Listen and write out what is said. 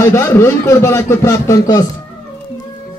रोहिलकोट बलाकको प्राप्त अङ्क।